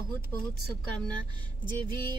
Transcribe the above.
बहुत बहुत शुभकामना। जे भी।